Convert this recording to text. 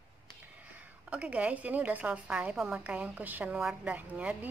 Oke guys, ini udah selesai pemakaian cushion Wardahnya di